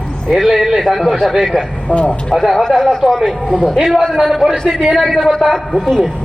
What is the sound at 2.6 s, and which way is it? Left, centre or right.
Speech, left.